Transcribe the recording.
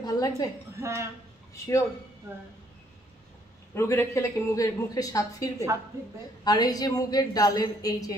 ভালো লাগবে? হ্যাঁ। শিওর? হ্যাঁ। রোগীরা খেলে কি মুখের স্বাদ ফিরবে? স্বাদ ফিরবে। আর এই যে মুগের ডালের এই যে।